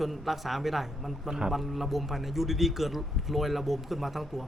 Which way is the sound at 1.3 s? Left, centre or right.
Centre.